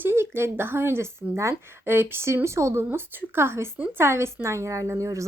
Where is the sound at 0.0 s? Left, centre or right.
Right.